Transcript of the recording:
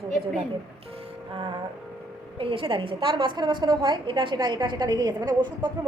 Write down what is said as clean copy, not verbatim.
উঠেছে ওনাকে। এই এসে দাঁড়িয়েছে, তার মাঝখানে মাঝখানেও হয় এটা সেটা এটা সেটা লেগেই আছে, মানে ওষুধপত্র।